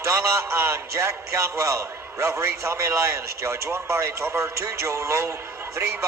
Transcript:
Donna and Jack Cantwell. Referee Tommy Lyons. Judge 1 Barry Tucker, 2 Joe Lowe, 3.